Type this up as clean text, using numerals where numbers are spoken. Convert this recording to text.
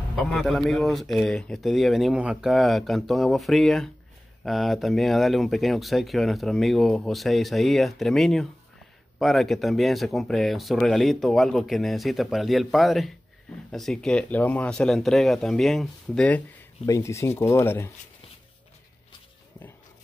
Vamos ¿Qué tal, amigos? Este día venimos acá a Cantón Agua Fría también a darle un pequeño obsequio a nuestro amigo José Isaías Treminio para que también se compre su regalito o algo que necesite para el Día del Padre. Así que le vamos a hacer la entrega también de $25.